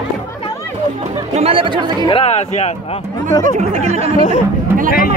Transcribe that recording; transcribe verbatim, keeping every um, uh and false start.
No me le pachurras aquí. Gracias. Ah. No me le pachurras aquí en la camarita. En la cámara.